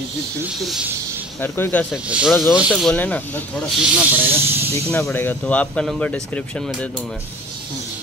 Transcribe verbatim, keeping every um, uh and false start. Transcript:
जी बिल्कुल, हर कोई कर सकता है। थोड़ा ज़ोर से बोले ना। बस थोड़ा सीखना पड़ेगा। सीखना पड़ेगा। तो आपका नंबर डिस्क्रिप्शन में दे दूँ मैं।